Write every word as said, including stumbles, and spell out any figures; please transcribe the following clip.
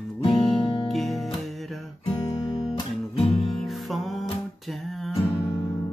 We get up and we fall down.